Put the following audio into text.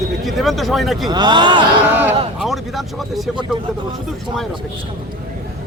কি দেবেন তো সবাই নাকি? আমার বিধানসভাতে শেকড়টা উঠতে দেবো, শুধু সময়ের অপেক্ষা।